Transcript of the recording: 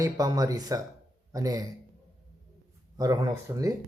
పామరీస అనే ఆరోహణ వస్తుంది.